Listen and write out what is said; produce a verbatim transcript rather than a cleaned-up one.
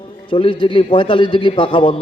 চল্লিশ ডিগ্রি, পঁয়তাল্লিশ ডিগ্রি পাখা বন্ধ।